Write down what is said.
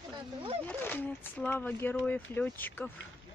Верхняя слава героев-летчиков.